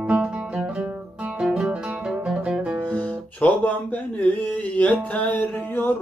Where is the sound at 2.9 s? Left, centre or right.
Left.